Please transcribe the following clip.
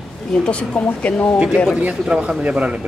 Y entonces, ¿cómo es que no? ¿Qué tiempo tenías tú trabajando ya para la empresa?